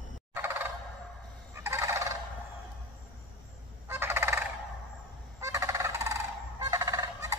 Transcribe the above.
(no speech)